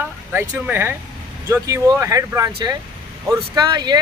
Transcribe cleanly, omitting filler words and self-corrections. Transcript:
रायचूर में है, जो कि वो हेड ब्रांच है और उसका ये।